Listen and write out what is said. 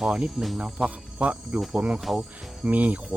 อนิดนึงเนาะเพราะอยู่ผลของเขามีข